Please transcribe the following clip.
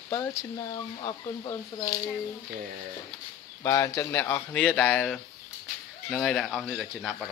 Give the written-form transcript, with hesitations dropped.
7ឆ្នាំអរគុណបងស្រី OK បាទអញ្ចឹងអ្នកនរគ្នាដែលហ្នឹងហើយអ្នកនរគ្នាដែលចំណាប់អារ